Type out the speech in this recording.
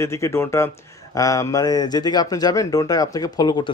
যেদিকে ড্রোনটা মানে যেদিকে আপনি যাবেন ড্রোনটা আপনাকে ফলো করতে।